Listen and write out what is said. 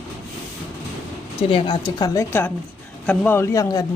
เจ๊แดงอาจจะคั่นรายการคันเว้าเรื่องอัน